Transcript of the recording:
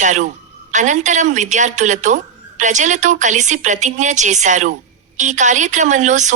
అనంతరం విద్యార్థులతో, ప్రజలతో కలిసి ప్రతిజ్ఞ చేశారు. ఈ కార్యక్రమంలో.